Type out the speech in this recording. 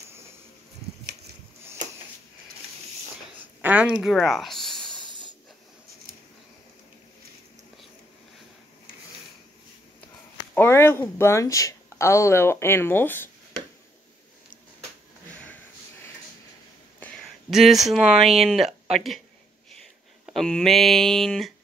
And grass. Or a bunch of little animals. This lion, like a main.